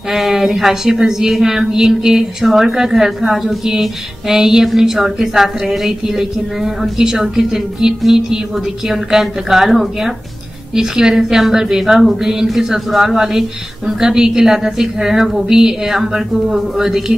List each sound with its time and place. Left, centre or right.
0.1 s a woman's voice: centre